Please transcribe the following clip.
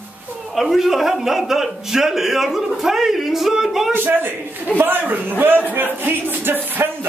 I wish I hadn't had that jelly. I've got a pain inside my... Shelley! Byron, Wordsworth, Keats, Defender!